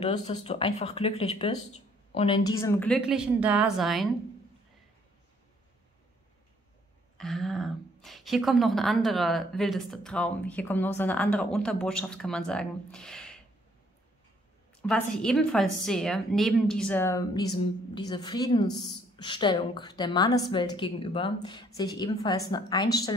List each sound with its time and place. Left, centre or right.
0.0 s a woman's voice: left; by 4.1 s centre
7.2 s a woman's voice: centre
14.8 s a woman's voice: centre